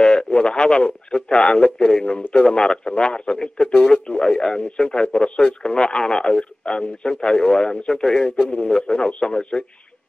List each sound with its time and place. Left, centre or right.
0.0 s speech: left
8.4 s speech: left